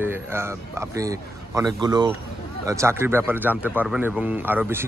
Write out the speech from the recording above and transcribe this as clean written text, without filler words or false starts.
আপনি অনেকগুলো চাকরির ব্যাপারে জানতে পারবেন এবং আরও বেশি।